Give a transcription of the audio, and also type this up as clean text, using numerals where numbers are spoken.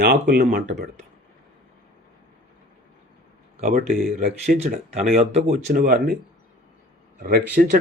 ఆకుల్ని మంట పెడతాం. కాబట్టి రక్షించడం, తన యొద్దకు వచ్చిన వారిని రక్షించడం.